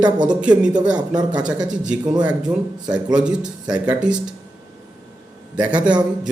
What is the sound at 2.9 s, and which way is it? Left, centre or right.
Speech, centre.